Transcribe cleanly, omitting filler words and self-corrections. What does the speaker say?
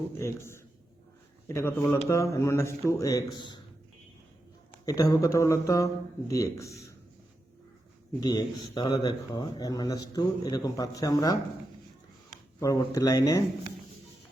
X, এটা কত বলতো? N minus two x, এটা হবে কত বলতো? Dx, dx. তাহলে দেখো, N minus two এরকম পাচ্ছি আমরা। পরবর্তী লাইনে।